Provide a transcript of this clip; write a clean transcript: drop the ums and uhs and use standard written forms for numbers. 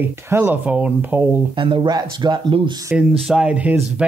telephone pole, and the rats got loose inside his van.